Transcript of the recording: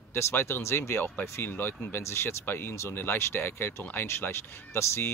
Des Weiteren sehen wir auch bei vielen Leuten, wenn sich jetzt bei ihnen so eine leichte Erkältung einschleicht, dass sie